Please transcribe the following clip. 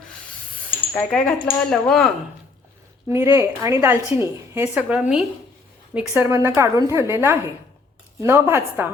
काय काय घातलं? लवंग, मिरे आणि दालचिनी हे सगळं मी मिक्सरमधनं काढून ठेवलेलं आहे, न भाजता.